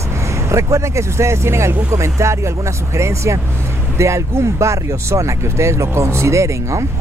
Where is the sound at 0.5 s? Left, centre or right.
Right.